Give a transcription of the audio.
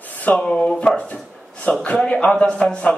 So first, query understand.